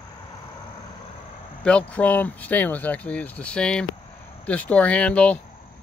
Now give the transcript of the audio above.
Belt chrome, stainless actually, is the same. This door handle.